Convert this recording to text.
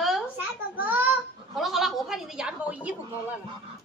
小狗狗。好了好了，我怕你的牙齿把我衣服搞烂了。